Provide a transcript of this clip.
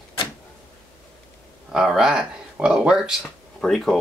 Alright, well, it works. Pretty cool.